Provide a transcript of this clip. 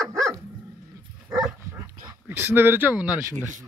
İkisini de vereceğim bunların şimdi.